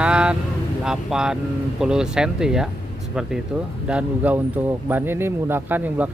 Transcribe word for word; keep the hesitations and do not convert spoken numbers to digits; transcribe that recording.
delapan puluh sentimeter ya, seperti itu. Dan juga untuk bannya ini menggunakan yang belakang.